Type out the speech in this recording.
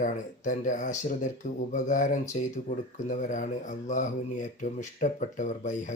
തന്റെ ആശ്രിതർക്ക് ഉപകാരം ചെയ്തു കൊടുക്കുന്നവരാണ് അല്ലാഹുവിന് ഏറ്റവും ഇഷ്ടപ്പെട്ടവർ. ബൈഹഖി.